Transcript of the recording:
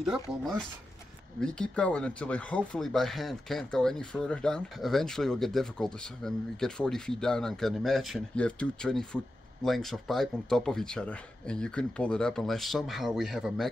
Up almost. We keep going until we hopefully by hand can't go any further down. Eventually it will get difficult. When we get 40 feet down, I can imagine you have two 20-foot lengths of pipe on top of each other and you couldn't pull it up unless somehow we have a